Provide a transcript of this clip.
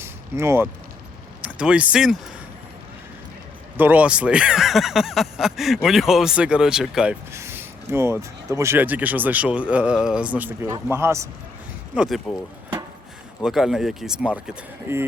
Ну, от. Твій син дорослий. У нього все, коротше, кайф. От. Тому що я тільки що зайшов знову ж таки в магаз. Ну, типу, локальний якийсь маркет. І